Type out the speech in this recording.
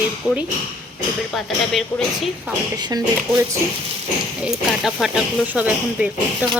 বের করি। পেঁপের পাতাটা বের করেছি, ফাউন্ডেশন বের করেছি, এই কাটা ফাটাগুলো সব এখন বের করতে হবে।